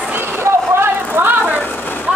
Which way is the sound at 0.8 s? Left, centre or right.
Right.